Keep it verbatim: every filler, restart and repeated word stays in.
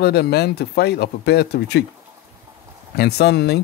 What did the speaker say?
Their men to fight or prepare to retreat. And suddenly,